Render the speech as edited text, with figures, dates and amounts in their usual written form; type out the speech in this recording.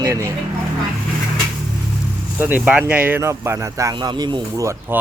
นี่ ตัวนี้บานใหญ่เลยเนาะบานหน้าต่างเนาะมีมุ้งลวดพร้อม